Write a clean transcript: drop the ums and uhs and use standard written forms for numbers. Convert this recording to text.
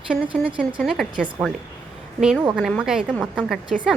చిన్న చిన్న చిన్న చిన్న కట్ చేసుకోండి. నేను ఒక నిమ్మకాయ అయితే మొత్తం కట్ చేసి.